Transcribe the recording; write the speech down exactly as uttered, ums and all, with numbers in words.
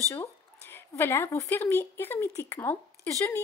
Voilà, vous fermez hermétiquement. Je mets.